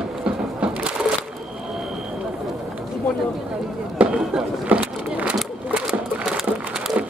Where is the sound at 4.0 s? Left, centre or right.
Right.